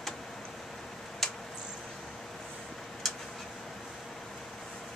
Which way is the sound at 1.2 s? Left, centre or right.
Centre.